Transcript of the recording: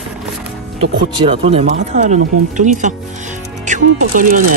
と、こちらとね、まだあるの、本当にさ、今日ばかりはね。